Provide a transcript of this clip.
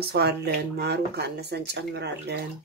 እንቀምሰዋለን። ማሩ ካነሰ እንጨምራለን።